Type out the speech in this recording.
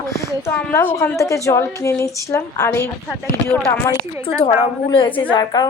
তো আমরাও ওখান থেকে জল কিনে নিচ্ছিলাম। আর এই ভিডিওটা আমার একটু ধরা ভুল হয়েছে, যার কারণে।